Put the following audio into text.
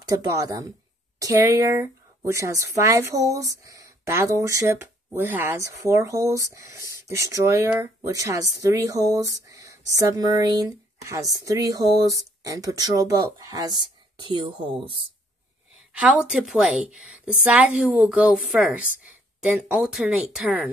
to bottom. Carrier, which has 5 holes, battleship, which has 4 holes, destroyer, which has 3 holes, submarine has 3 holes, and patrol boat has 2 holes. How to play. Decide who will go first, then alternate turns.